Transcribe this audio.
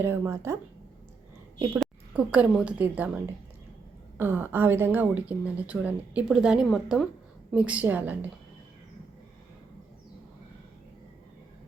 మాత. ఇప్పుడు కుక్కర్ మూత తీద్దామండి. ఆ విధంగా ఉడికిందండి చూడండి. ఇప్పుడు దాన్ని మొత్తం మిక్స్ చేయాలండి.